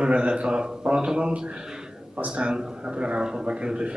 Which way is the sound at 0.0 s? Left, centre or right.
Right.